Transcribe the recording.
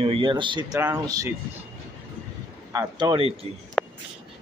New Jersey Transit Authority.